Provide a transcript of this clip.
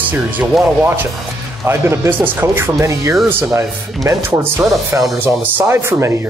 Series. You'll want to watch it. I've been a business coach for many years, and I've mentored startup founders on the side for many years.